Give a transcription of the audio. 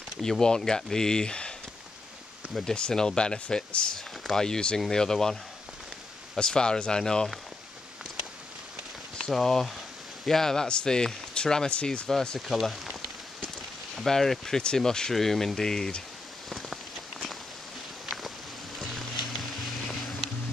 You won't get the medicinal benefits by using the other one, as far as I know. So yeah, that's the Trametes versicolor. Very pretty mushroom indeed.